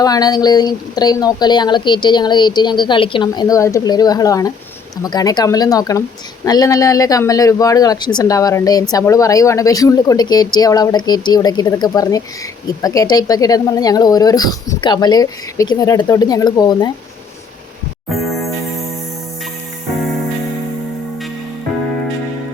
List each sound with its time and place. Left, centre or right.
0.0 s speech: centre